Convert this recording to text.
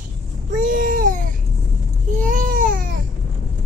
Yeah.